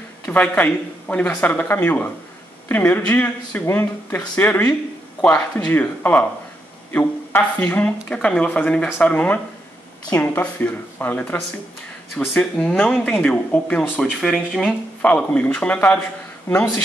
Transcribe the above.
Que vai cair o aniversário da Camila. Primeiro dia, segundo, terceiro e quarto dia. Olha lá, ó. Eu afirmo que a Camila faz aniversário numa quinta-feira, com a letra C. Se você não entendeu ou pensou diferente de mim, fala comigo nos comentários. Não se